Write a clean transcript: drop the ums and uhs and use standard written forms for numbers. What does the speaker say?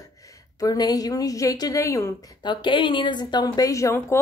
Por nenhum jeito nenhum. Tá ok, meninas? Então, um beijão.